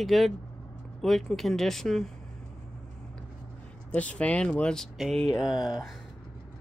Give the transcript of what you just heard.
Good working condition. This fan was a